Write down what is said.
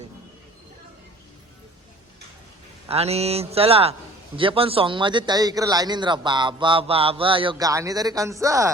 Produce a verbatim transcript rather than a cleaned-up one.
आणि चला, जे पण सॉन्ग मध्ये त्या इकडे लाईनीन राहा. बाबा बाबा, यो गाणी तरी कंस.